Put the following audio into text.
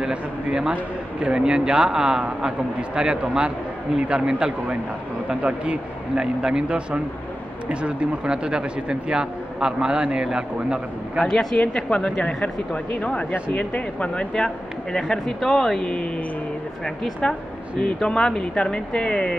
Del ejército y demás, que venían ya a conquistar y a tomar militarmente Alcobendas. Por lo tanto, aquí en el ayuntamiento son esos últimos conatos de resistencia armada en el Alcobendas republicano. Al día siguiente es cuando entra el ejército aquí, ¿no? Al día siguiente es cuando entra el ejército y franquista y toma militarmente.